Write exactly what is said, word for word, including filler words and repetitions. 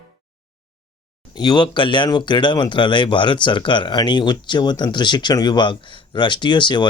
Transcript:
युवक कल्याण व क्रीडा मंत्रालय, भारत सरकार आणि उच्च व तंत्रशिक्षण विभाग, राष्ट्रीय सेवा.